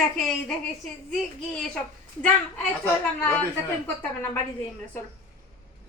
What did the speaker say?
দেখে এই দেখে সে যে গিয়ে এসব যান, এই আচ্ছা, চল আমরা ভাবি, প্রেম করতে হবে না, বাড়ি যাই আমরা, চল।